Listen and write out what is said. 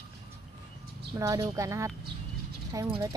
มารอดูกันนะครับ ใช้หูแล้ว